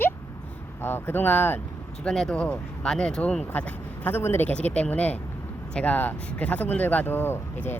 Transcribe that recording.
그동안 주변에도 많은 좋은 사수분들이 계시기 때문에 제가 그 사수분들과도 이제.